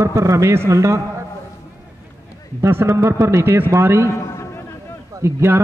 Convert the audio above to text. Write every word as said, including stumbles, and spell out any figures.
पर रमेश अल्डा, दस नंबर पर नितेश बारी, ग्यारह।